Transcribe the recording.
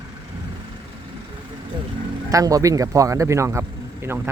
ตั้งบอบินกับพอกันเด้อพี่น้องครับพี่น้อง